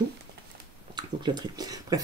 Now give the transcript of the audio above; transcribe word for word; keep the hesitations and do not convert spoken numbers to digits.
Faut que le tri. Bref.